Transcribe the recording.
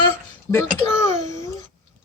Be.